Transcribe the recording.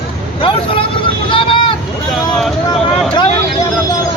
राहुल सोलापूरकर मुर्दाबाद. राहुल.